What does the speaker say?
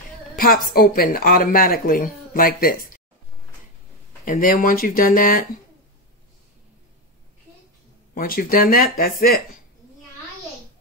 Pops open automatically like this. And then once you've done that, that's it.